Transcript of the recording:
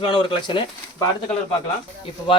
ஒரு கலெக்ஷனு. இப்போ அடுத்த கலர் பார்க்கலாம். இப்போ.